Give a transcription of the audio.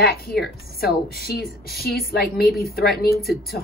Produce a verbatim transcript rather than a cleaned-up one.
Back here. So she's she's like maybe threatening to, to